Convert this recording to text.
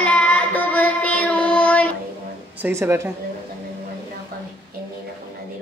لا تبصرون۔ सही से बैठें।